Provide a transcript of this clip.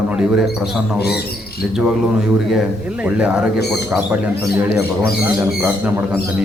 ನೋಡಿ, ಇವರೇ ಪ್ರಸನ್ನ ಅವರು. ನಿಜವಾಗ್ಲೂ ಇವರಿಗೆ ಒಳ್ಳೆ ಆರೋಗ್ಯ ಕೊಟ್ಟು ಕಾಪಾಡಲಿ ಅಂತಂದು ಹೇಳಿ ಆ ಭಗವಂತನಲ್ಲಿ ನಾನು ಪ್ರಾರ್ಥನೆ ಮಾಡ್ಕೊತೀನಿ.